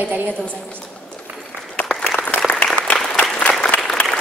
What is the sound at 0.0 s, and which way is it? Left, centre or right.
Speech, right.